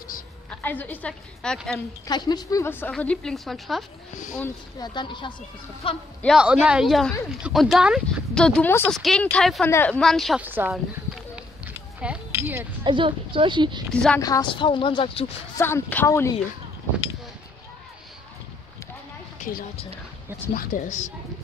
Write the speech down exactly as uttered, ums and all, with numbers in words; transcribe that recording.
Also ich sag, äh, ähm, kann ich mitspielen? Was ist eure Lieblingsmannschaft? Und ja, dann ich hasse Fußball. Komm. Ja, und na, ja. Und dann, du, du musst das Gegenteil von der Mannschaft sagen. Hä? Wie jetzt? Also zum Beispiel, die sagen H S V und dann sagst du Sankt Pauli. Okay, Leute, jetzt macht er es.